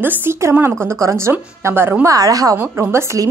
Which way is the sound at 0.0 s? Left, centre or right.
Right.